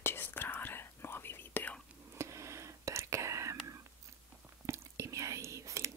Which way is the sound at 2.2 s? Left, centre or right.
Right.